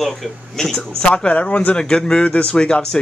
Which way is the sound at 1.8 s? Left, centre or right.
Left.